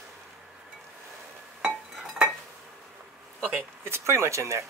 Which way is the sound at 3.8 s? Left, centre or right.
Right.